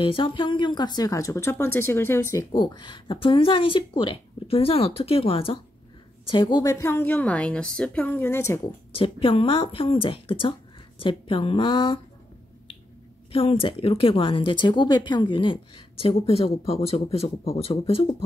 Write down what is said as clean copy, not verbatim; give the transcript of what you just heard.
그래서 평균값을 가지고 첫 번째 식을 세울 수 있고, 분산이 19래. 분산 어떻게 구하죠? 제곱의 평균 마이너스 평균의 제곱. 재평마 평제. 그쵸? 재평마 평제. 이렇게 구하는데 제곱의 평균은 제곱해서 곱하고 제곱해서 곱하고 제곱해서 곱하고.